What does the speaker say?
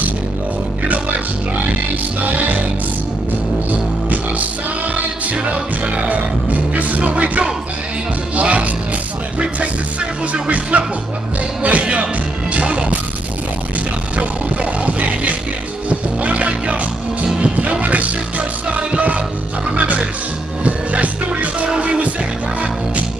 You know what? Strange things. You know, this is what we do. We take the samples and we flip them. Hey, yo. Hold on. Yo, hold on. Yeah. Okay, yo. Now when this shit first started, Lord, I remember this. That studio where we was at, right?